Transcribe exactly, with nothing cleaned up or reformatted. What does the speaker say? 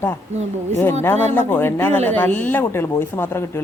Boys എന്നാ നല്ല എന്നാ നല്ല നല്ല കുട്ടികൾ, ബോയ്സ് മാത്രമേ കിട്ടിയുള്ളൂ.